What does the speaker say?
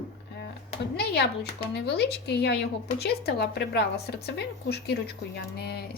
Одне яблучко невеличке, я його почистила, прибрала серцевинку, шкірочку я не